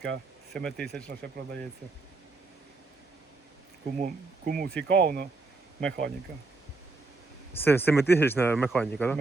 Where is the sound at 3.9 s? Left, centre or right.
Right.